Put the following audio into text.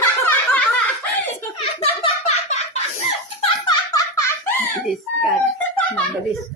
Bilis ka. Mabilis.